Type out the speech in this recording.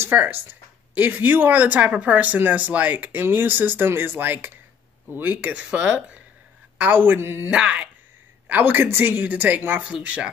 First, if you are the type of person that's like, immune system is like weak as fuck, I would continue to take my flu shot.